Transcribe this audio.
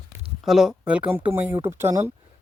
Hello, welcome to my YouTube channel.